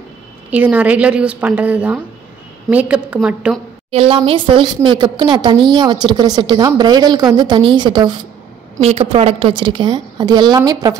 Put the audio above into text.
இது நான் regular use பண்ணுறது தான், மேக்கப்புக்கு மட்டும். எல்லாமே செல்ஃப் மேக்கப்புக்கு நான் தனியாக வச்சுருக்கிற செட்டு தான். ப்ரைடலுக்கு வந்து தனி set of makeup product வச்சுருக்கேன். அது எல்லாமே.